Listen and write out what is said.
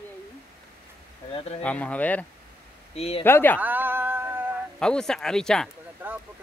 Vamos a ver. Claudia. Abusa, bicha.